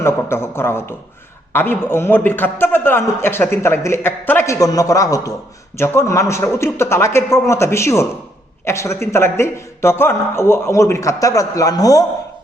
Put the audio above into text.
করা হতো। উমর বিন খাত্তাব রাদিয়াল্লাহু আনহু একসাথে তিন তালাক দিলে এক তালাকই গণ্য করা হতো। যখন মানুষের অতিরিক্ত তালাকের প্রবণতা বেশি হলো, একসাথে তিন তালাক দেয়, তখন উমর বিন খাত্তাব রাদিয়াল্লাহু আনহু।